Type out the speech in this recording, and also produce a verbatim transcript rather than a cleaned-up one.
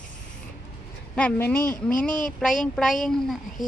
Na many many flying flying na.